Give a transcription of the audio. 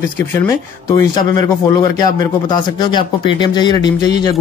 Description में। तो Insta पे मेरे को फॉलो करके आप मेरे को बता सकते हो कि आपको पेटीएम चाहिए, रिडीम चाहिए या।